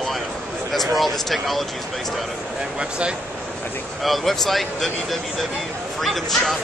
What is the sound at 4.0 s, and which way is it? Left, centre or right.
Speech, centre.